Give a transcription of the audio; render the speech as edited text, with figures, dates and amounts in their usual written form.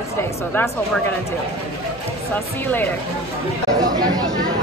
Today, so that's what we're gonna do. So I'll see you later.